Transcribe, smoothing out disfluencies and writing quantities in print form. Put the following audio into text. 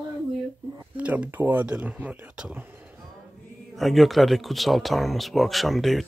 Ya bir dua edelim, öyle yatalım. Ya göklerdeki kutsal Tanrımız, bu akşam David.